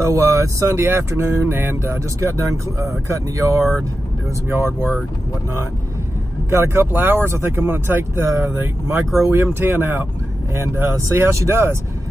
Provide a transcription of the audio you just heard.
So it's Sunday afternoon, and I just got done cutting the yard, doing some yard work, whatnot. Got a couple hours. I think I'm going to take the Micro M10 out and see how she does.